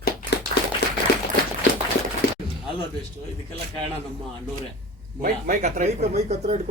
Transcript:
All the best. ಇದಕ್ಕೆಲ್ಲ ಕಾರಣ ನಮ್ಮ ಅಣ್ಣವರೇ. ಮೈಕ್ ಹತ್ರ. ಮೈಕ್ ಹತ್ರ.